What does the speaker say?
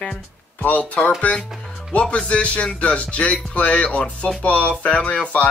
Paul Turpin. What position does Jake play on football, Family of 5?